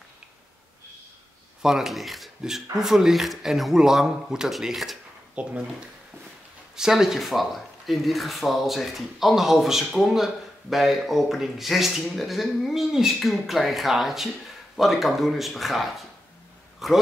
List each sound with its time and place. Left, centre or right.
1.6 s speech: centre
5.3 s speech: centre
6.8 s speech: centre